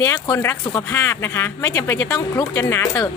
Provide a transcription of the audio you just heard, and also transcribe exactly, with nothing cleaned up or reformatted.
เนี้ยคนรักสุขภาพนะคะ ไม่จำเป็นจะต้องคลุกจนหนาเตอะ